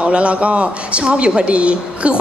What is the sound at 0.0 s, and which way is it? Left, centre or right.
Speech, right.